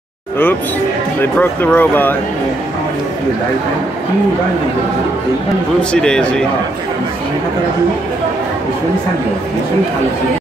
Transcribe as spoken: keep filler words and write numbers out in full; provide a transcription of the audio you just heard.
Oops, they broke the robot. Whoopsie daisy. 一緒に働く、一緒に作業、一緒に楽しむ。